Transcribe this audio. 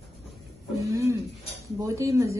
बहुत ही मज़े।